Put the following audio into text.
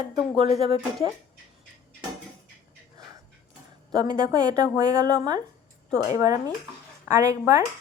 একদম গলে যাবে পিঠে। তো আমি দেখো এটা হয়ে গেল আমার। তো এবার আমি আরেকবার।